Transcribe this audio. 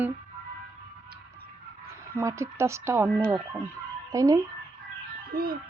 মাটির টাচটা অন্যরকম, তাই না?